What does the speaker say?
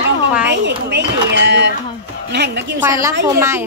Khoai. Con bé gì Khoai lát phô mai.